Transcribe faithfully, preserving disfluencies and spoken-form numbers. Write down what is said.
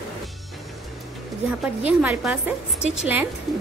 यहाँ पर ये हमारे पास है स्टिच लेंथ।